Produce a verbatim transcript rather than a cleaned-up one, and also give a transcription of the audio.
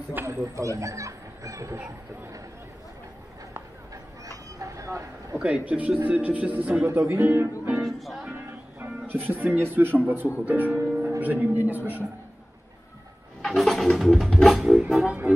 Sygnał do odpalenia. Okej, czy wszyscy, czy wszyscy są gotowi? Czy wszyscy mnie słyszą w odsłuchu też? Żeni mnie nie słyszy.